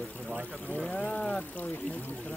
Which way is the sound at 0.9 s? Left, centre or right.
Centre.